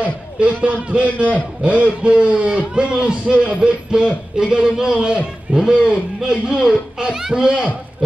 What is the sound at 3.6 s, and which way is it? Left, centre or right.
A man's voice, right.